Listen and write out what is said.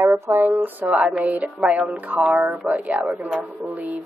I were playing, so I made my own car, but yeah, we're gonna leave.